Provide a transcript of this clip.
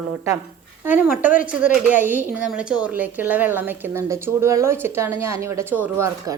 കേട്ടോ. അങ്ങനെ മുട്ട പൊരിച്ചത് റെഡിയായി. ഇനി നമ്മൾ ചോറിലേക്കുള്ള വെള്ളം വെക്കുന്നുണ്ട്. ചൂടുവെള്ളം ഒഴിച്ചിട്ടാണ് ഞാനിവിടെ ചോറ് വാർക്കുക.